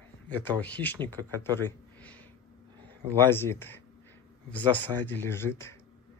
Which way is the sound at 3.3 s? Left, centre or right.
Centre.